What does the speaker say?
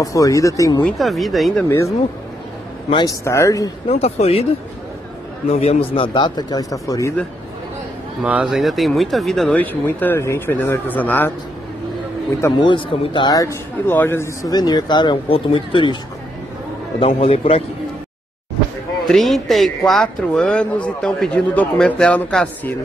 Florida tem muita vida ainda mesmo mais tarde. Não tá florida, não viemos na data que ela está florida, mas ainda tem muita vida à noite, muita gente vendendo artesanato, muita música, muita arte e lojas de souvenir, claro, é um ponto muito turístico. Vou dar um rolê por aqui. 34 anos e estão pedindo o documento dela no cassino.